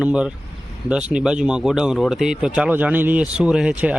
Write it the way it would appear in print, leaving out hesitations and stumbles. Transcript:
Number 10ની બાજુમાં godown રોડથી. તો ચાલો જાણી લઈએ શું રહે છે.